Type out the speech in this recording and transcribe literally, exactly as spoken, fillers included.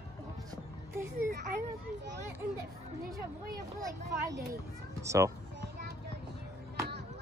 This is I was in the Ninja Warrior for like five days. So?